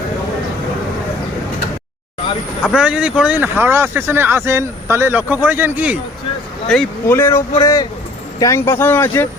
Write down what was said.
আপনারা যদি কোনোদিন হাওড়া স্টেশনে আসেন তাহলে লক্ষ্য করেছেন কি এই পোলের ওপরে ট্যাঙ্ক বসানো আছে।